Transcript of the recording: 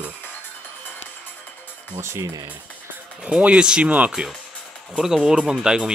惜しいね。こういうチームワークよ。これがウォールボの醍醐味。